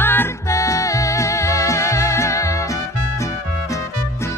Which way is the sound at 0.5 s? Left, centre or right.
Left.